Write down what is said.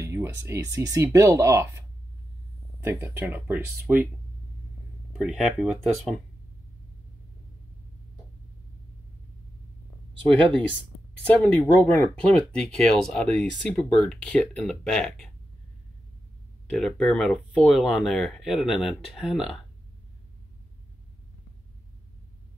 USACC build off. I think that turned out pretty sweet. Pretty happy with this one. So we have these 70 Roadrunner Plymouth decals out of the Superbird kit in the back. Did a bare metal foil on there, added an antenna.